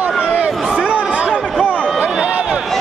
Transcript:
Sit on his stomach hard.